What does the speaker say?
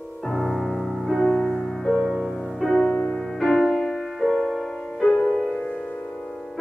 (no speech)